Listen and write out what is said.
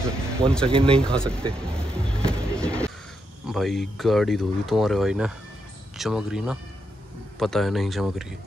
One second नहीं खा सकते। भाई गाड़ी धो दी तुम्हारे भाई ने, चमक रही ना, पता है नहीं चमक रही।